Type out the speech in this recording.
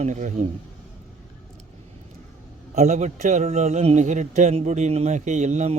ரஹீம். அளவற்ற அருளாளன் நிகரற்ற அன்புடையனுமாக எல்லாம்.